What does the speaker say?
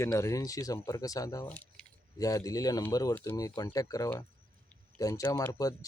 नरहरींशी संपर्क साधावा. या दिलेल्या नंबरवर तुम्ही कॉन्टॅक्ट करावा. त्यांच्यामार्फत.